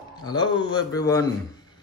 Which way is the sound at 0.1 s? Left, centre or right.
Centre.